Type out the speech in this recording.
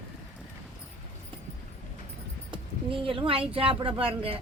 நீங்களும் வாங்கி சாப்பிட பாருங்க.